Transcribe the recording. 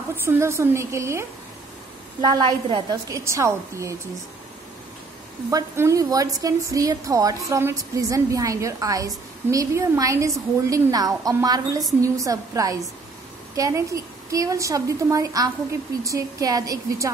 कुछ सुंदर सुनने के लिए लालायित रहता है, उसकी इच्छा होती है ये चीज़। But only words can free a thought from its prison behind your eyes. Maybe your mind is holding now a marvellous new surprise. कह रहे हैं कि केवल शब्द ही तुम्हारी आंखों के पीछे कैद एक विचार।